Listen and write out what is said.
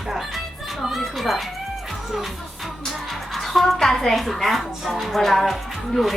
แบบ น้องคนนี้คือแบบ จริง ชอบการแสดงสีหน้าของน้องเวลาแบบอยู่ใน